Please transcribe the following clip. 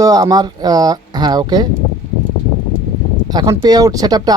আমার হ্যাঁ ওকে, এখন pay out set আপটা।